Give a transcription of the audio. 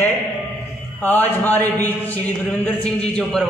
आज हमारे बीच श्री बलविंदर सिंह जी जो।